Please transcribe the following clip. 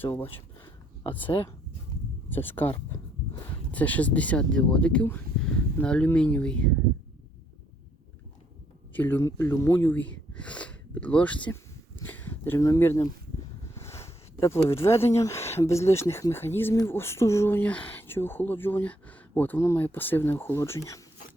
Це бачимо. А це скарб. Це 60 діодиків на алюмінієвій чи люмонієвій підложці з рівномірним тепловідведенням, без лишніх механізмів остужування чи охолоджування. От, воно має пасивне охолодження.